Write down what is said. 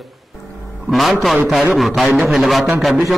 Maanta oo ay taariikhdu tahay 26-ka bisha.